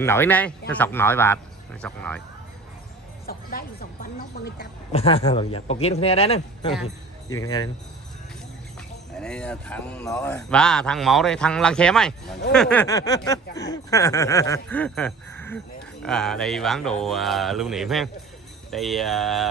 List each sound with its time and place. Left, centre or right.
0.0 s snicker: centre
3.3 s speech: left
4.9 s a man's voice: centre
7.2 s a sound: centre
9.1 s snicker: centre
12.5 s a sound: centre
13.6 s snicker: centre